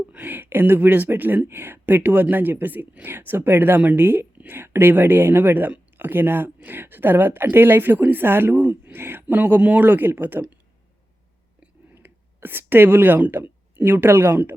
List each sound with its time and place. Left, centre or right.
0.1 s speech: right
11.6 s speech: right